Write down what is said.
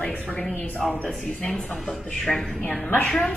Flakes. We're gonna use all of the seasonings on both the shrimp and the mushrooms.